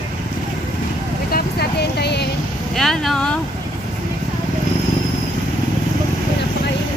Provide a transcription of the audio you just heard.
Tapos natin tayo. Yan, oh. Pinapakainin.